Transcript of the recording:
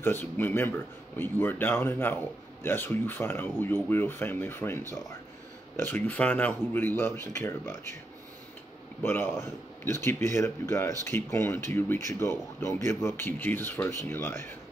Because remember, when you are down and out, that's where you find out who your real family and friends are. That's where you find out who really loves and cares about you. But just keep your head up, you guys. Keep going until you reach your goal. Don't give up. Keep Jesus first in your life.